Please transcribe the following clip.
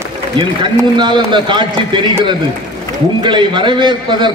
என் கண் முன்னால் அந்த காட்சி தெரிகிறது. உங்களை வரவேற்பதற்கு.